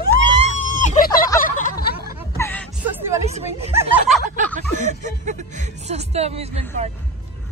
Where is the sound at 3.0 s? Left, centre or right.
Centre.